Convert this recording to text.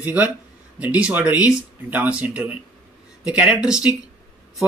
Figure, the disorder is Down syndrome. The characteristic.